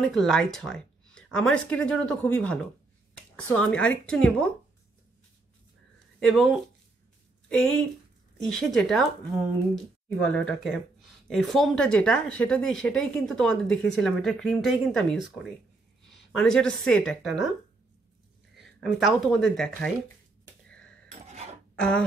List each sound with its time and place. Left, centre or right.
0.2 s speech: centre
6.1 s a woman's voice: centre
18.5 s speech: centre
21.3 s a sound: right
21.7 s throat clearing: centre